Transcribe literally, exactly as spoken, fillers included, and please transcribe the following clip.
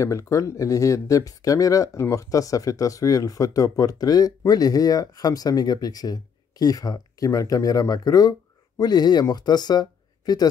بالكل اللي هي ال depth camera المختصة في تصوير ال photo portrait، واللي هي خمسة ميجا بكسل، كيفها كيما ال caméra macro واللي هي مختصة في.